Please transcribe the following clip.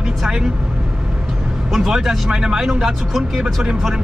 zeigen und wollt, dass ich meine Meinung dazu kundgebe von dem